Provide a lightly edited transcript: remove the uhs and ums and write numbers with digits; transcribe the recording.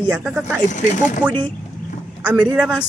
Ya kakaka eƒe gbogbo ɖe ame ɖe la va.